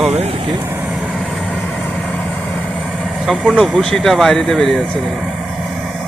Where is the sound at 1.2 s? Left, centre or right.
Centre.